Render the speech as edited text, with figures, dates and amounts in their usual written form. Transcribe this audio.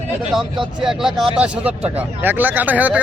এটা দাম চাচ্ছি 1,28,000 টাকা। 1,28,000 টাকা।